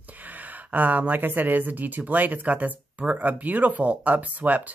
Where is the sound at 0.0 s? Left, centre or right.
Right.